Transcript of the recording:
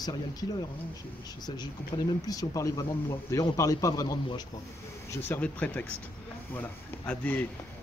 Serial killer. Hein. Je ne comprenais même plus si on parlait vraiment de moi. D'ailleurs, on ne parlait pas vraiment de moi, je crois. Je servais de prétexte, voilà, à des